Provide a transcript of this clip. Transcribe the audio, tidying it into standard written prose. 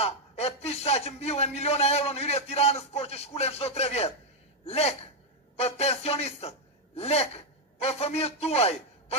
E pisha që mbillen miliona euro në hyrje të Tiranës, por që shkulen çdo 3 vjet. Lek për pensionistët, lek për fëmijët tuaj, për.